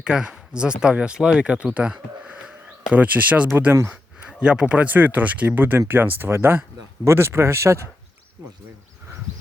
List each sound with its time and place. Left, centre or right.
0.0 s speech: centre
4.3 s a sound: centre
4.6 s speech: right